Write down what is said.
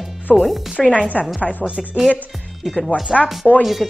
Phone 397-5468. You could WhatsApp or you could